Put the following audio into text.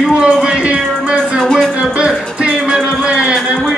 You over here messing with the best team in the land, and we.